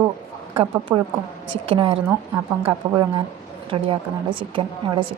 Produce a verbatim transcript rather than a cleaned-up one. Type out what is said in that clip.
കപ്പപ്പുഴുക്കും ചിക്കനുമായിരുന്നു. അപ്പം കപ്പ പുഴുങ്ങാൻ റെഡിയാക്കുന്നുണ്ട്. ചിക്കൻ ഇവിടെ.